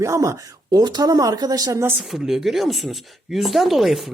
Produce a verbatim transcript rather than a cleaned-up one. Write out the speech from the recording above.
Ama ortalama arkadaşlar nasıl fırlıyor görüyor musunuz? Yüzden dolayı fırlıyor.